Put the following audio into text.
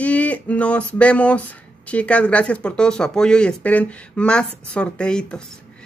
Y nos vemos, chicas. Gracias por todo su apoyo y esperen más sorteitos.